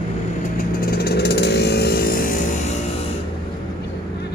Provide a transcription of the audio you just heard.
(no speech)